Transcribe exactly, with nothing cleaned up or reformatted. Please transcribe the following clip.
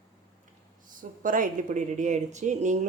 சூப்பராக இட்லி பொடி ரெடி ஆகிடுச்சு. நீங்களும்.